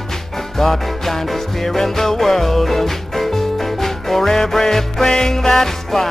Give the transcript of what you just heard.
Got time to spare in the world for everything that's fine.